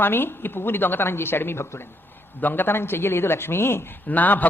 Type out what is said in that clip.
స్వామి, ఈ పువ్వుని దొంగతనం చేశాడు మీ భక్తుడని. దొంగతనం చెయ్యలేదు లక్ష్మి, నా